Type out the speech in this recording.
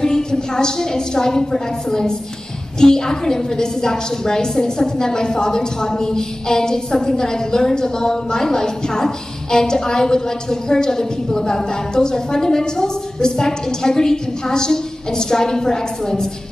Compassion, and striving for excellence. The acronym for this is actually RICE, and it's something that my father taught me, and it's something that I've learned along my life path, and I would like to encourage other people about that. Those are fundamentals: respect, integrity, compassion, and striving for excellence.